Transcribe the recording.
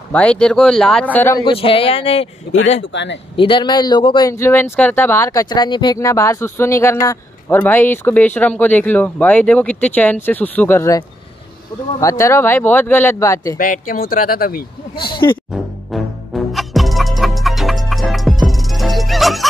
भाई तेरे को लाज शर्म कुछ है या नहीं? इधर दुकान है। इधर मैं लोगों को इन्फ्लुएंस करता, बाहर कचरा नहीं फेंकना, बाहर सुसु नहीं करना, और भाई इसको बेशरम को देख लो भाई, देखो कितने चैन से सुसु कर रहा है। अथर्व भाई बहुत गलत बात है। बैठ के मूत रहा था तभी।